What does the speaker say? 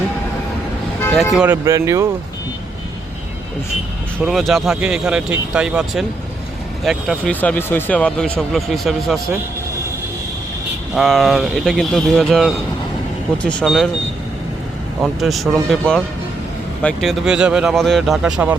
একেবারে brand new, শোরুমে যা থাকে এখানে ঠিক তাই পাচ্ছেন। একটা ফ্রি সার্ভিস হয়েছে, বাদ বাকি সবগুলো ফ্রি সার্ভিস আছে। আর এটা কিন্তু 2025 সালের on test showroom paper. বাইকটা কিন্তু পেয়ে যাবেন আমাদের ঢাকা সাভার।